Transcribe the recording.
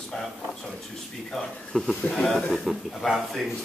About, sorry, to speak up about things.